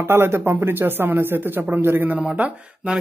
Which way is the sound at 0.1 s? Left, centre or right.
Right.